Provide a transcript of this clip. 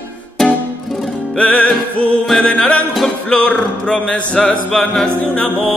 Perfume de naranjo en flor, promesas vanas de un amor.